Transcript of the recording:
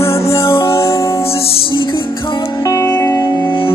There was a secret chord.